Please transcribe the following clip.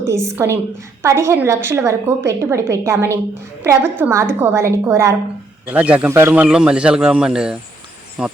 తీసుకొని 15 లక్షల వరకు పెట్టుబడి పెట్టామని ప్రభుత్వం ఆదుకోవాలని కోరారు. ఇలా జగ్గంపేట మండలం మల్లిసాల గ్రామం అండి. మొత్తం.